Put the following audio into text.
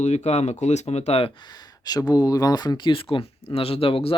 Чоловіками. Колись пам'ятаю, що був у Івано-Франківську на ЖД вокзалі.